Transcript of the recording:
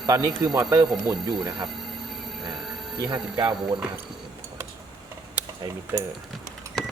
ตอนนี้คือมอเตอร์ผมหมุนอยู่นะครับ ที่ 59 โวลต์นะครับ ใช้มิเตอร์